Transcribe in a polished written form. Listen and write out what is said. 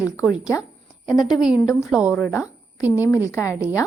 Milk ഒഴിക്കുക. എന്നിട്ട് വീണ്ടും ഫ്ലോർ ഇടുക, പിന്നെയും മിൽക്ക് ആഡ് ചെയ്യുക.